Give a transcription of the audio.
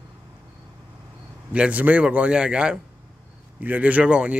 Vladimir va gagner la guerre. Il a déjà gagné.